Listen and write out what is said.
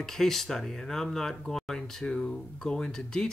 case study, and I'm not going to go into detail.